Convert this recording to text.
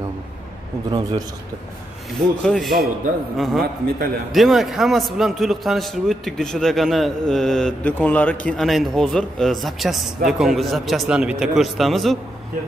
Udan ham zo'r chiqibdi. Bu zavodda metall ham. Demak, hammasi bilan to'liq tanishtirib o'tdik Dilshod akani do'konlari. Keyin ana endi hozir запчасть do'konga запчасть larni bitta ko'rsatamiz.